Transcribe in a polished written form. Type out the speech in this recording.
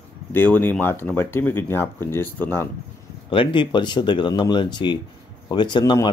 దేవుని మాటను బట్టి మీకు జ్ఞాపకం చేస్తున్నాను. రండి, పరిశుద్ధ గ్రంథంలోంచి ఒక చిన్న మాట.